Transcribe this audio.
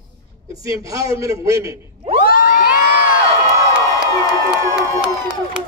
It's the empowerment of women.